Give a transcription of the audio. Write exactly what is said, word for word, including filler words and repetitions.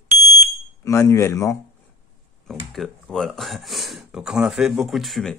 manuellement. Donc euh, voilà. Donc on a fait beaucoup de fumée.